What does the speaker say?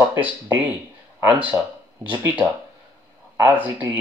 Shortest day? Answer, Jupiter. As it